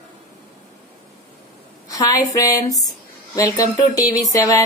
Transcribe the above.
Hi friends, welcome to TV7.